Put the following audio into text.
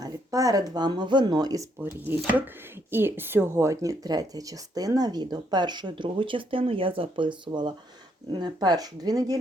Перед вами вино із порічок. І сьогодні третя частина відео. Першу і другу частину я записувала першу 2 неділі.